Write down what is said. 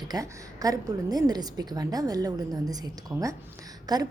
இருக்கேன். கருப்பு உளுந்து இந்த ரெசிபிக்கு வேண்டாம், வெள்ளை உளுந்து வந்து சேர்த்துக்கோங்க. கருப்பு.